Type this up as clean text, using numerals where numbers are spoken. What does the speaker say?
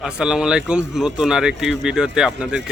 আসসালামু আলাইকুম, নতুন আরেকটি ভিডিওতে আপনাদেরকে।